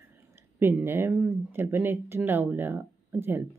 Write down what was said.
പിന്നെ ചിലപ്പോൾ നെറ്റ് ഉണ്ടാവില്ല, ചിലപ്പോൾ.